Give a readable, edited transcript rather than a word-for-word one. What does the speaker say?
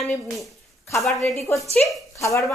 আমি খাবার রেডি করছি, খাবার।